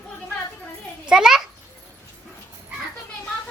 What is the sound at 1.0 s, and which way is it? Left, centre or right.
Speech, centre.